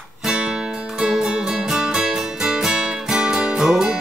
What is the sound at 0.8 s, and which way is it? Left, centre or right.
Music, centre.